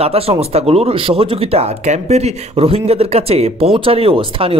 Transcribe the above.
দাতা সংস্থাগুলোর সহযোগিতা ক্যাম্পের রোহিঙ্গাদের কাছে পৌঁছালেও স্থানীয়।